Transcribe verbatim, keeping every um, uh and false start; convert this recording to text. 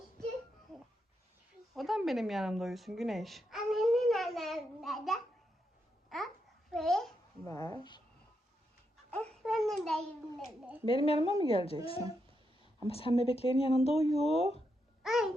O da mı benim yanımda uyusun Güneş? Annenin anneanne. Ve Ver. Ben de. Benim yanıma mı geleceksin? Ama sen bebeklerin yanında uyu. Ay.